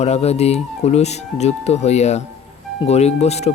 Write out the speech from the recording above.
রাগাদি কুলুষযুক্ত হইয়া গরিক বস্ত্র।